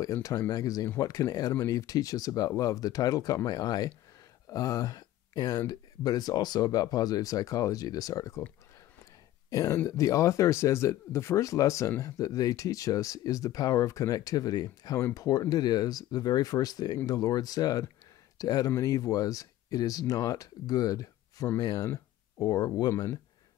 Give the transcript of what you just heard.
In Time magazine, What Can Adam and Eve Teach Us About Love? The title caught my eye, but it's also about positive psychology, this article. And the author says that the first lesson that they teach us is the power of connectivity, how important it is. The very first thing the Lord said to Adam and Eve was, it is not good for man or woman